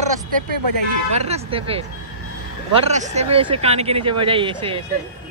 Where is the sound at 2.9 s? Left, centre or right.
Right.